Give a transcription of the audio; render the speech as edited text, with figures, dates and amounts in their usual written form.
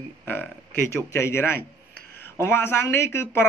គេជោគជ័យទៀតហើយ។ វ៉ាក់សាំងនេះគឺ